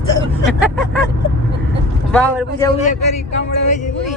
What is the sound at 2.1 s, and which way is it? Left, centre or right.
Speech, centre.